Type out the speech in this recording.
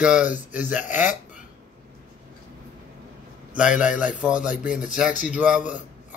Because it's an app, like far as like being a taxi driver.